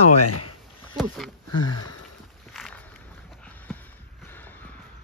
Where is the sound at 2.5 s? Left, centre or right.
Centre.